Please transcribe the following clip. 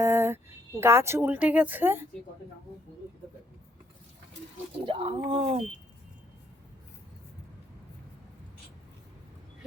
গাছ উল্টে গেছে। রাম।